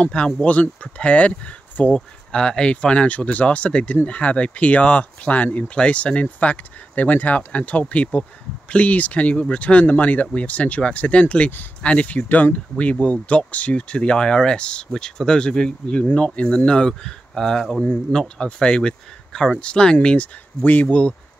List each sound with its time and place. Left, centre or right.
0.0 s speech: left
2.0 s speech: centre
17.4 s speech: centre
20.6 s speech: left